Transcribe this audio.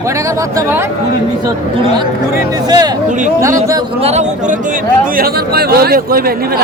কয় টাকার বাচ্চা ভাই? কুড়ির নিচে, কুড়ি। কুড়ির নিচে? কুড়ি। যারা উপরে 2000 পায় ভাই। কইবে, কইবে, নিবে।